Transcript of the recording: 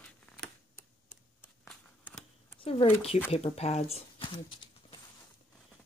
These are very cute paper pads.